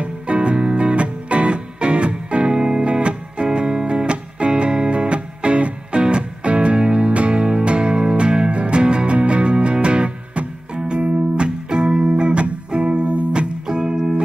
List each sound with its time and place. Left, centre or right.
0.0 s music: right
2.5 s music: right
2.9 s music: right
3.4 s music: right
13.7 s music: right